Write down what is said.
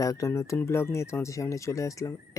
একটা নতুন ব্লগ নিয়ে তোমাদের সামনে চলে আসলাম।